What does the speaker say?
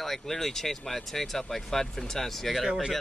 I literally changed my tank top like 5 different times. I got.